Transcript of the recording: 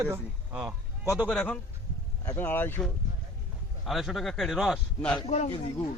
ও, কত করে এখন? এখন 250। 250 টাকা কেজি রস? না, কেজি গুড়।